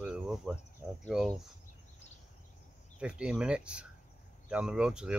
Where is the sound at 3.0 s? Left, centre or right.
Centre.